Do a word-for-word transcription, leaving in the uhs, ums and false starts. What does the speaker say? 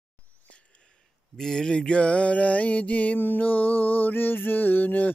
Bir göreydim nur yüzünü.